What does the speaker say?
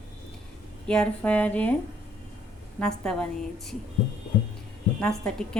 Air ফ্রায়ারে নাস্তা বানিয়েছি। নাস্তাটি।